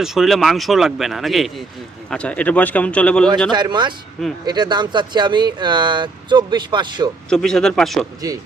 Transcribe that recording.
শরীরে মাংস লাগবে না নাকি? জি জি জি। আচ্ছা, এটা বয়স কেমন চলে বললেন যেন? 4 মাস। এটা দাম চাচ্ছি আমি 24,500। 24,500। জি।